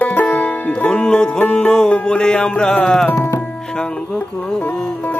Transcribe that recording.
ধন্য ধন্য বলে আমরা সাঙ্গ করি।